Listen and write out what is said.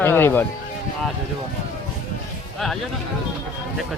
Angry bird. આ છે, જુઓ. હા, હાલ્યો ને. એક જ.